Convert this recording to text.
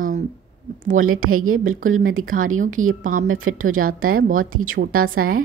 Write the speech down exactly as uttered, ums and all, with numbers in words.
Wallet है ये। बिल्कुल मैं दिखा रही हूँ कि ये पाम में फ़िट हो जाता है, बहुत ही छोटा सा है।